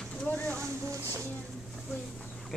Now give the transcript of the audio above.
Rotor on boots and blades.